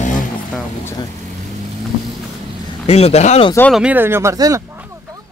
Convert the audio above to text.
¿Dónde está, muchacha? Y nos dejaron solo, mire, doña Marcela.